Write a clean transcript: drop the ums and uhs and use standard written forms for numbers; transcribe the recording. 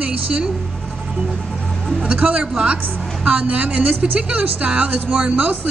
The color blocks on them, and this particular style is worn mostly.